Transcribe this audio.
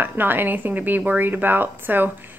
Not anything to be worried about. So.